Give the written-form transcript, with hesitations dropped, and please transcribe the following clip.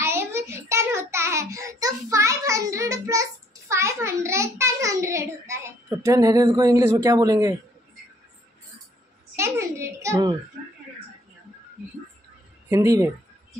5 10 होता है, तो 500 प्लस 500 1000 होता है। तो 1000 को इंग्लिश में क्या बोलेंगे? 1000 का। हिंदी में?